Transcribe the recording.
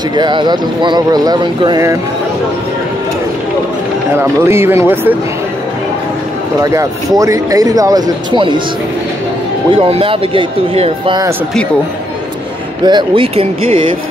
You guys, I just won over 11 grand and I'm leaving with it. But I got $40, $80 in 20s. We're gonna navigate through here and find some people that we can give.